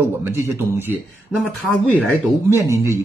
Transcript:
我们这些东西，那么它未来都面临着一。